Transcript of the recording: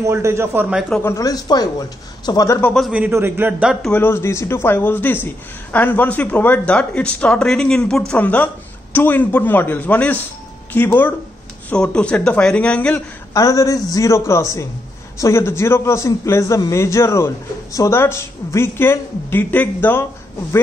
Voltage of our microcontroller is 5 volts. So for that purpose we need to regulate that 12 volts DC to 5 volts DC. And once we provide that, it start reading input from the two input modules. One is keyboard, so to set the firing angle, another is zero crossing. So here the zero crossing plays the major role so that we can detect the